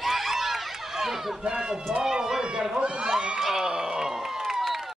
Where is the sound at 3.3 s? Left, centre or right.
Centre.